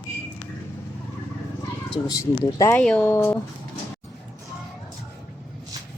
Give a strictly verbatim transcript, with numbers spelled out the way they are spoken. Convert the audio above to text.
Susundo tayo.